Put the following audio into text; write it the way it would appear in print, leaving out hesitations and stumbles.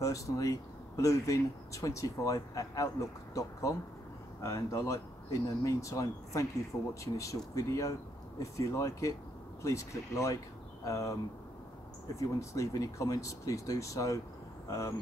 Personally, bluevin25@outlook.com. And I like, in the meantime, thank you for watching this short video. If you like it, please click like. If you want to leave any comments, please do so.